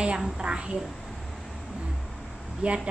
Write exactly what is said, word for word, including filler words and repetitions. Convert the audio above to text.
Yang terakhir. Nah, biar.